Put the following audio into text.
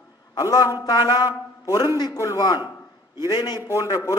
அல்லாஹு தாலா பொருந்திக் கொள்வான். இதனை போன்ற.